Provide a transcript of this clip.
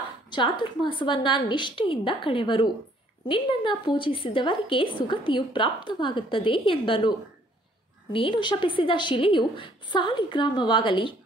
ಚಾತುರ್ಮಾಸವನ್ನ ನಿಷ್ಠೆಯಿಂದ ಕಳೆವರು. ನಿನ್ನನ್ನು ಪೂಜಿಸಿದವರಿಗೆ ಸುಗತಿಯು ಪ್ರಾಪ್ತವಾಗುತ್ತದೆ ಎಂದನು. ನೀನು ಶಪಿಸಿದ ಶಿಲೆಯು ಸಾಲಿಗ್ರಾಮವಾಗಲಿ.